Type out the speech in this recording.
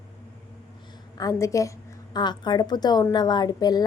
అందుకే ఆ కడుపుతో ఉన్న వాడి.